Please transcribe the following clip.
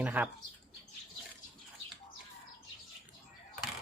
นะครับ